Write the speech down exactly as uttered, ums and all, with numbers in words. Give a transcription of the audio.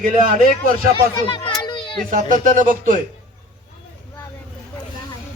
गेल्या अनेक वर्षापासून मी सातत्यानं बघतोय.